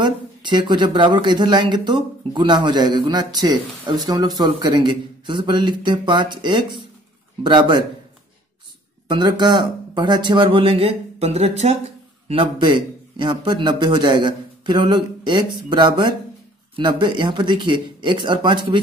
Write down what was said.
6 को जब बराबर का इधर लाएंगे तो गुना हो जाएगा, गुना 6। अब इसका हम लोग सॉल्व करेंगे। सबसे पहले लिखते हैं 5x बराबर 15 का पढ़ा 6 बार बोलेंगे, 15 6 90, यहाँ पर 90 हो जाएगा। फिर हम लोग x बराबर 90, यहाँ पर देखिए x और 5 के बीच।